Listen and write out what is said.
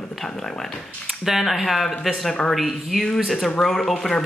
At the time that I went. Then I have this that I've already used. It's a road opener.